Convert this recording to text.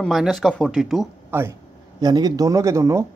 Minus का 42i, यानी कि दोनों के दोनों।